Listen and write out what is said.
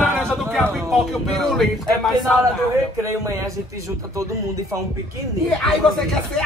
Laranja do que a pipoca e o pirulito. É porque na hora do recreio, mãe, a gente junta todo mundo e faz um piquenique. E aí você quer ser